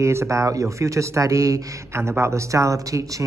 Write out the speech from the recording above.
About your future study and about the style of teaching.